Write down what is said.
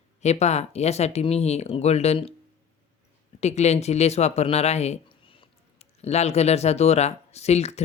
हे पहा, यासाठी मी ही गोल्डन टिकल्यांची लेस वापरणार आहे. लाल कलरचा दोरा, सिल्क.